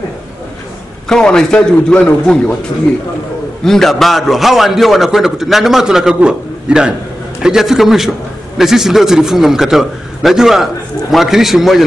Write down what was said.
Kama wanahitaji udiwani wa ubunge watulie, muda bado. Hawa ndio wanakwenda na ndio maana tunakagua ilani, haijafika mwisho, na sisi ndio tulifunga mkataba. Najua mwakilishi mmoja.